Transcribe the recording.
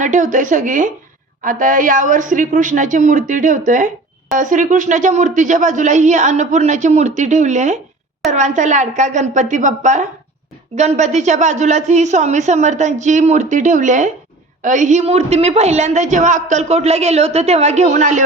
ठेवतोय सगळी. आता यावर श्रीकृष्णाची मूर्ती ठेवतोय. श्रीकृष्णाच्या मूर्तीच्या बाजूला ही अन्नपूर्णाची मूर्ती ठेवली आहे. सर्वांचा लाडका गणपती बाप्पा. गणपतीच्या बाजूलाच ही स्वामी समर्थांची मूर्ती ठेवली आहे. ही मूर्ती मी पहिल्यांदा जेव्हा अक्कलकोटला गेलो होतो तेव्हा घेऊन आले.